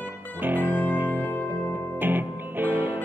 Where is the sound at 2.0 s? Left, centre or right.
Right.